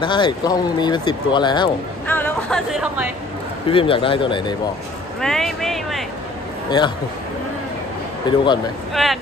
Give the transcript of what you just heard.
ได้กล้องมีเป็น10ตัวแล้ว อ้าวแล้วพ่อซื้อทำไม พี่พิมพ์อยากได้ตัวไหนไหนบอก ไม่ไม่ไม่ ไม่เอาไปดูก่อนไหม เออ